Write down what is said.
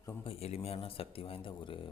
ரொம்ப எளிமையான சக்தி வாய்ந்த ஒரு